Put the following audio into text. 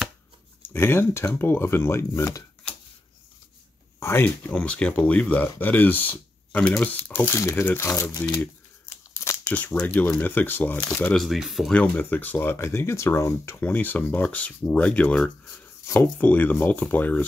And Temple of Enlightenment. I almost can't believe that. That is, I mean, I was hoping to hit it out of the just regular mythic slot, but that is the foil mythic slot. I think it's around 20 some bucks regular. Hopefully the multiplier is